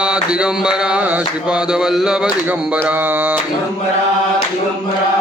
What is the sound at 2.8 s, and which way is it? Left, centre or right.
Speech, right.